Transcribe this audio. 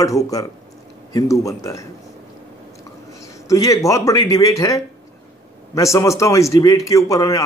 होकर हिंदू बनता है। तो ये एक बहुत बड़ी डिबेट है। मैं समझता हूं इस डिबेट के ऊपर हमें।